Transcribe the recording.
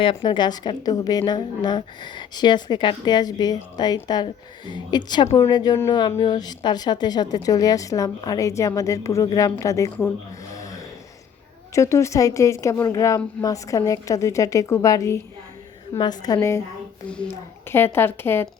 আপনার ঘাস কাটতে হবে না, না সে আজকে কাটতে আসবে, তাই তার ইচ্ছা পূরণের জন্য আমিও তার সাথে সাথে চলে আসলাম। আর এই যে আমাদের পুরো গ্রামটা দেখুন, চতুর সাইডে কেমন গ্রাম, মাঝখানে একটা দুইটা টেকু বাড়ি, মাঝখানে ক্ষেত আর ক্ষেত।